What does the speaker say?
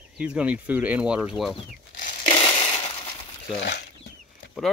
He's gonna need food and water as well. So, but all